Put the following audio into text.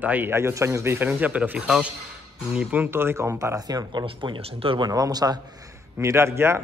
Ahí hay 8 años de diferencia, pero fijaos, ni punto de comparación con los puños. Entonces, bueno, vamos a mirar ya.